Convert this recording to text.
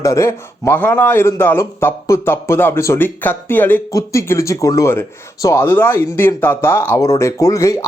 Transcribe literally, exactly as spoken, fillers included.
மகனா இருந்தாலும் தப்பு தப்பு தான் அப்படின்னு சொல்லி கத்தியாலே குத்தி கிழிச்சு கொள்ளுவார். ஸோ அதுதான் இந்தியன் தாத்தா, அவருடைய கொள்கை.